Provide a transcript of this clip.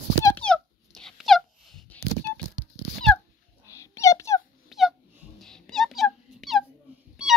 Pío, pío, pío, pío, pío, pío, pío, pío, pío, pío, pío.